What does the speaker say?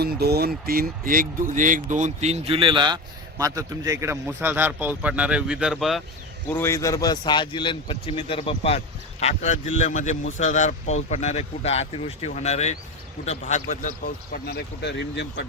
2, 3, 1, 1, 2, 3 जुलैला मात्र तुमच्या इकडे मुसळधार पाऊस पडणार आहे. विदर्भ, पूर्व विदर्भ 6 जिल्हे आणि पश्चिम विदर्भ 5, 11 जिल्ह्यामध्ये मुसळधार पाऊस पडणार आहे. कुठं अतिवृष्टी होणार आहे, कुठं भाग बदलत पाऊस पडणार आहे, कुठं रिमझिम.